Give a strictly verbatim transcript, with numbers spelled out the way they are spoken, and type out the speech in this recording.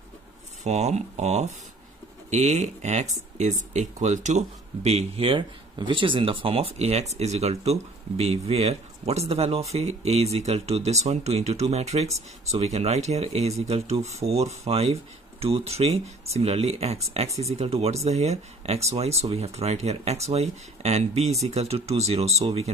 Form of A X is equal to B here, which is in the form of A X is equal to B, where what is the value of A? A is equal to this one, two into two matrix. So we can write here A is equal to four, five, two, three. Similarly x, x is equal to what is the here? X Y. So we have to write here X Y, and B is equal to two, zero. So we can